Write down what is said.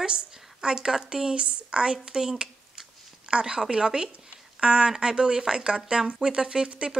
I got these, I think, at Hobby Lobby, and I believe I got them with a 50%